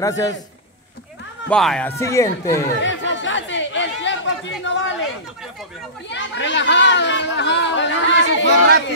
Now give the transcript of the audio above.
Gracias. Vaya, siguiente. Enfócate, el tiempo aquí no vale. Relajado, relajado.